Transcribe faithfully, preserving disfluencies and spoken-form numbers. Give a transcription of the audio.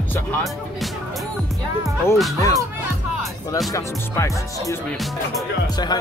Is it hot? Ooh, yeah. Oh, man. Oh, man, it's hot. Well, that's got some spice. Excuse me. Say hi.